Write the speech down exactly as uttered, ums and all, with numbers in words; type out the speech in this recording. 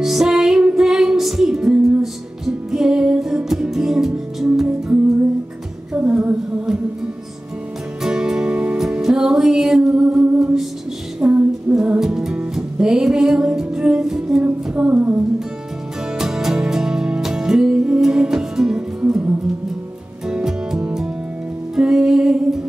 Same things keeping us together begin to make a wreck of our hearts. No use to shout about it, baby, we're drifting apart, drifting apart, drifting.